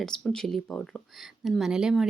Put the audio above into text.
2 spoon chilli powder. ನಾನು ಮನೇಲೇ ಮಾಡಿ.